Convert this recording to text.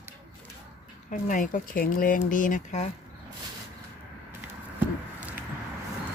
ข้างในก็แข็งแรงดีนะคะ